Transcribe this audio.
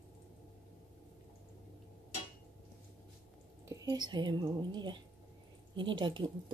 Oke, saya mau ini ya. Ini daging utuh.